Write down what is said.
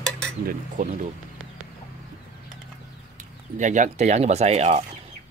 เดี๋ยวคนให้ดู จะยังจะบ่ใส่